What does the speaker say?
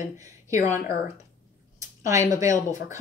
Here on earth. I am available for